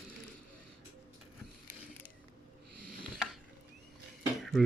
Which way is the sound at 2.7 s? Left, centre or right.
Right.